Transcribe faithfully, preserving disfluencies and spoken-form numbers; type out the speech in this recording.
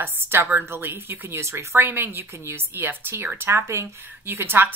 a stubborn belief. You can use reframing. You can use E F T or tapping. You can talk to